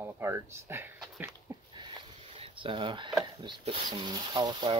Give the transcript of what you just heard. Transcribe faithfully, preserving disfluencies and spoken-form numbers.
All the parts. So just put some cauliflower.